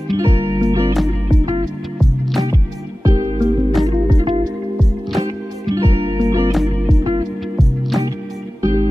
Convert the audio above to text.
(no speech)